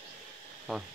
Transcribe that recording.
Thôi.